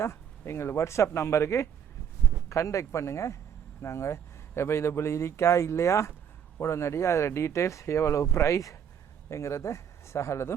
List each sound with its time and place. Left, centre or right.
0.0 s a man's voice: left